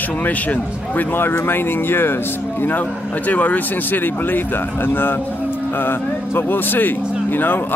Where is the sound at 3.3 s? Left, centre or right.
Left.